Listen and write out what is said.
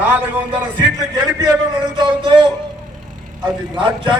400 సీట్లు గెలిపి అడుగుతా ఉందో అది రాజ్యాంగ.